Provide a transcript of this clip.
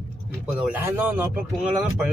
Y pues doblar, no, porque uno hablando español.